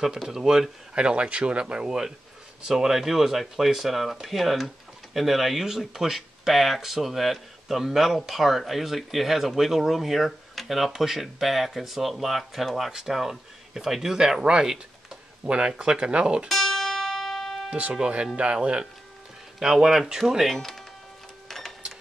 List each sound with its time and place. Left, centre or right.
0.0 s speech: centre
16.4 s music: centre
17.6 s speech: right; by 20.8 s centre
21.5 s printer: centre